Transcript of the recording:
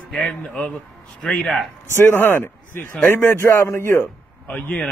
That and the other, straight out. 600. 600. And you been driving a year? A year.